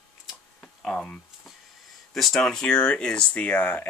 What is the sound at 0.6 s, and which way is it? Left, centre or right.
Tick-tock, centre.